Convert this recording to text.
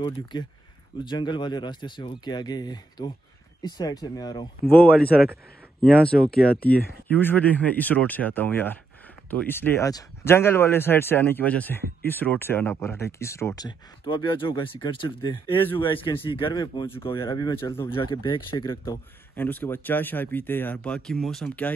के उस जंगल वाले रास्ते से होके आगे है, तो इस साइड से मैं आ रहा हूँ। वो वाली सड़क यहाँ से होके आती है। यूजुअली मैं इस रोड से आता हूँ यार, तो इसलिए आज जंगल वाले साइड से आने की वजह से इस रोड से आना पड़ा, लाइक इस रोड से। तो अभी आ जाओ गाइस घर चलते हैं। As you guys can see घर में पहुंच चुका हूँ यार। अभी मैं चलता हूँ जाके बैग शेक रखता हूँ एंड उसके बाद चाय शाय पीते हैं यार। बाकी मौसम क्या।